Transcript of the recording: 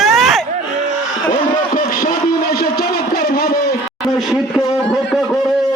গোলরক্ষক স্বাধীন এসে চমৎকার ভাবে শীতকে উপেক্ষা করে।